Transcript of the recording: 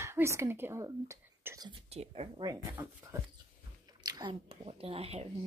We're just gonna get on to the video right now because I'm bored and I have